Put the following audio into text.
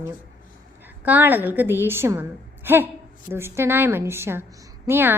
കാളകൾക്ക് ദേഷ്യം വന്നു. ഹേ ദുഷ്ടനായ മനുഷ്യ, നീ